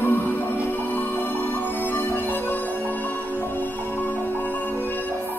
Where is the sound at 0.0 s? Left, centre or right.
Left.